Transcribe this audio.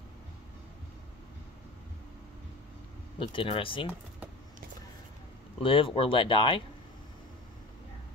Looked interesting. Live or Let Die.